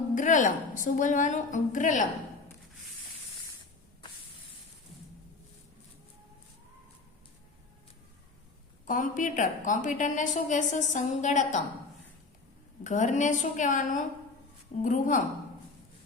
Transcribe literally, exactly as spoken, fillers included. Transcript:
અગ્રલમ. શું બોલવાનું? અગ્રલમ. કોમ્પ્યુટર, કોમ્પ્યુટરને શું કહેશું? સંગણકમ. ઘરને શું કહેવાનું? ગૃહમ.